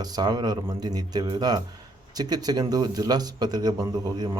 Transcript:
ಸಾವಿರಾರು ಮಂದಿ ನಿತ್ಯ ವಿವಿಧ ಚಿಕಿತ್ಸೆಗೆಂದು ಜಿಲ್ಲಾಸ್ಪತ್ರೆಗೆ ಬಂದು ಹೋಗಿ.